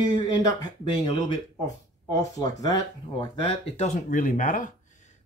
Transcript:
You end up being a little bit off like that or like that. It doesn't really matter.